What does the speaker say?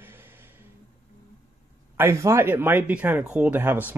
I thought it might be kind of cool to have a